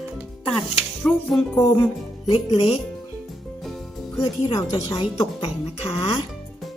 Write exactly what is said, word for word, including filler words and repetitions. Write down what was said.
ตัดรูปวงกลมเล็กๆ เพื่อที่เราจะใช้ตกแต่งนะคะ